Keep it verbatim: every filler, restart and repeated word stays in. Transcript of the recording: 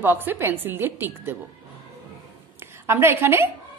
বক্সে পেন্সিল দিয়ে টিক দেব। আমরা এখানে।